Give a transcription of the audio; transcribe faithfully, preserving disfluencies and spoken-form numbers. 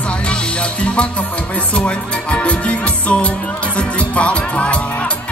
ใสเมียที่บ้านทำไมไม่สวยอาจเดี๋ยวยิ่งโซมสจิงฟ้าผ่า